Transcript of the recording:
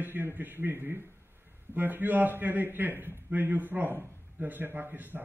And Kashmiri, but if you ask any kid where you from, they'll say Pakistan.